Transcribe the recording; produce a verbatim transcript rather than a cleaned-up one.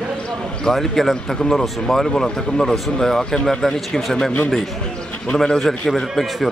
Galip gelen takımlar olsun, mağlup olan takımlar olsun, hakemlerden hiç kimse memnun değil. Bunu ben özellikle belirtmek istiyorum.